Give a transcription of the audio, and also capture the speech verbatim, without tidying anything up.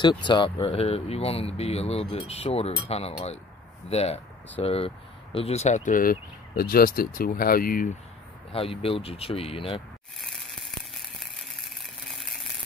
Tip top right here, you want them to be a little bit shorter, kind of like that. So you'll just have to adjust it to how you how you build your tree, you know.